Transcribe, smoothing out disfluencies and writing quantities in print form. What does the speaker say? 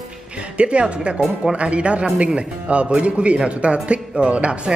Tiếp theo chúng ta có một con Adidas Running này. Với những quý vị nào chúng ta thích đạp xe.